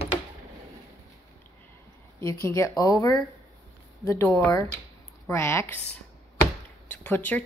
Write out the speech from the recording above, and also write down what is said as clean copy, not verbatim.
You can get over the door racks to put your